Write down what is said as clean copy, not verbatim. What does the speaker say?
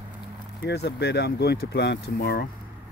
Here's a bed I'm going to plant tomorrow.